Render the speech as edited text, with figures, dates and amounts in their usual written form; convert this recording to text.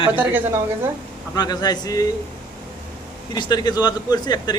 কয় তারিখ গেছেন আমার কাছে? আপনার কাছে আইছি 30 তারিখে যোগাযোগ করছি, 1 তারিখ।